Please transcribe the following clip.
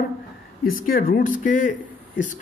इसके रूट्स के।